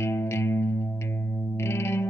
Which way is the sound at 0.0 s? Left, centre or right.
Left.